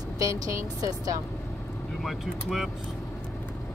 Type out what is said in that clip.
Venting system. Do my two clips.